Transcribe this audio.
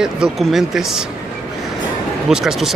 Documentes, buscas tus